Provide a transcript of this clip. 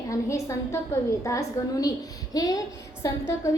आणि हे संत कवी दास गणुनी हे संत कवी.